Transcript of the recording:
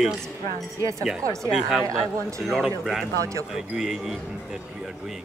Those brands. Yes, of course. Yeah, We have I want to know a lot of brands in about your group. UAE that we are doing.